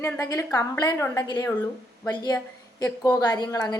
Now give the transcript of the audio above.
എന്തെങ്കിലും കംപ്ലൈൻറ്റ് ഉണ്ടെങ്കിലേ ഉള്ളൂ വലിയ എക്കോ കാര്യങ്ങൾ അങ്ങനെ.